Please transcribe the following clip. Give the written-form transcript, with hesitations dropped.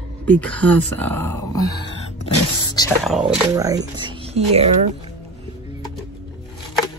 Because of this child right here.